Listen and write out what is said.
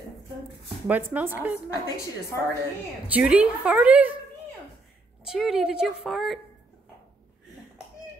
What smells good? I think she just farted. Judy farted? Judy, did you fart?